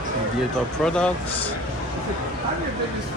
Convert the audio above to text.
Digital products.